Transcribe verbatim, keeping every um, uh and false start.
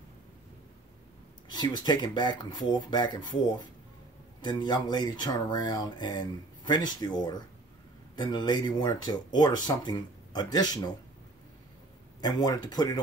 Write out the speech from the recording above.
She was taken back and forth, back and forth. Then the young lady turned around and finished the order. Then the lady wanted to order something additional and wanted to put it